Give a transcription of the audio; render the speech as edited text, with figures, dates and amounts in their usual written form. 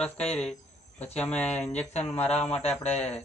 કરી પછી અમે ઇન્જેક્શન મારવા માટે આપણે.